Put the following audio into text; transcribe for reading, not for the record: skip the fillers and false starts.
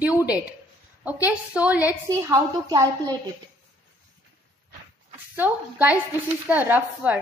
Due date. Okay, so let's see how to calculate it. So guys, this is the rough